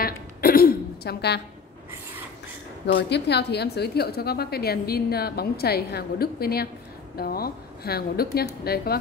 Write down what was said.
100k. Rồi tiếp theo thì em giới thiệu cho các bác cái đèn pin bóng chày hàng của Đức bên em. Đó, hàng của Đức nhá. Đây các bác.